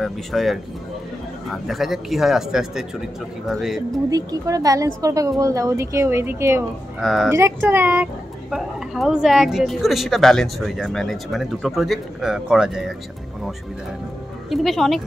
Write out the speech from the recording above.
বিষয় আর কি। আর দেখা যাক কি হয় আস্তে আস্তে, চরিত্র কিভাবে দুদিক কি করে ব্যালেন্স করবে গোকুলদা, ওদিকে ওইদিকেও, ডিরেক্টর এক, হাউস এক, কি করে সেটা ব্যালেন্স হয়ে যায়, ম্যানেজ, মানে দুটো প্রজেক্ট করা যায় একসাথে, কোনো অসুবিধা হয় না। কিন্তু বেশ অনেক।